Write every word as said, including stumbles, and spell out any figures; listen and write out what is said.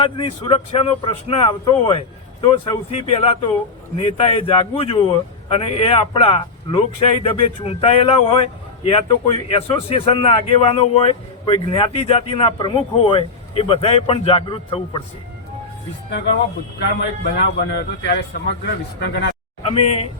સમાજની સુરક્ષાનો પ્રશ્ન આવતો હોય તો સૌથી પહેલાં તો નેતાએ જાગવું જોઈએ અને એ આપણા લોકશાહી ઢબે ચૂંટાયેલા હોય યા તો કોઈ એસોસિએશનના આગેવાનો હોય, કોઈ જ્ઞાતિ જાતિના પ્રમુખો હોય, એ બધાએ પણ જાગૃત થવું પડશે. વિસનગરમાં ભૂતકાળમાં એક બનાવ બન્યો હતો, ત્યારે સમગ્ર વિસનગરના અમે.